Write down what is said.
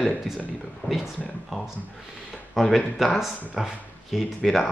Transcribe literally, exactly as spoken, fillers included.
Dieser Liebe, nichts mehr im Außen. Und wenn du das auf jedweder